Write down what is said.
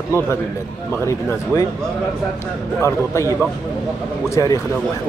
تنوض في هذه البلاد. مغربنا زوين وارضه طيبة وتاريخنا.